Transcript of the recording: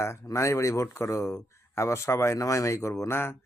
নানির বাড়ি ভোট করো, আবার সবাই নামাই মাই করবো না।